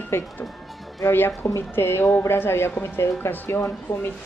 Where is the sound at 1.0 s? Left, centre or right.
Left.